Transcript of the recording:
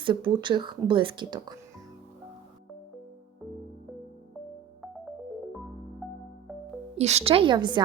Сипучих блискіток. І ще я взяла.